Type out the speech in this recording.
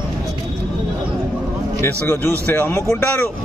ఇసుక చూస్తే అమ్ముకుంటారు.